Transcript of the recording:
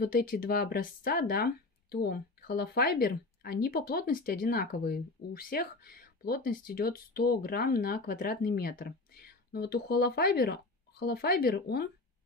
Вот эти два образца, да, то холофайбер, они по плотности одинаковые. У всех плотность идет 100 грамм на квадратный метр. Но вот у холофайбера он